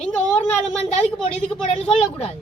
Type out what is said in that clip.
நீங்க ஒரு நாளும் வந்து அதுக்கு போடு இதுக்கு போடுன்னு சொல்லக்கூடாது.